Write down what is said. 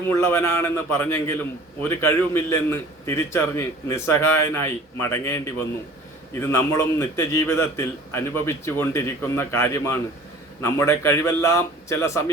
കഴിവുള്ളവനാണെന്ന് പറഞ്ഞെങ്കിലും ഒരു കഴിവുമില്ലെന്ന് തിരിച്ചറിഞ്ഞ് നിസ്സഹായനായി മടങ്ങേണ്ടി വന്നു. ഇത് നമ്മളും നിത്യജീവിതത്തിൽ അനുഭവിച്ചു കൊണ്ടിരിക്കുന്ന കാര്യമാണ്. നമ്മുടെ കഴിവെല്ലാം ചില സമയം.